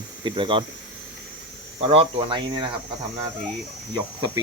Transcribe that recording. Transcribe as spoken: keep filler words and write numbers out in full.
ปิดไว้ก่อน ปรอดตัวในนี่นะครับ ก็ทำหน้าที่ยกสปริง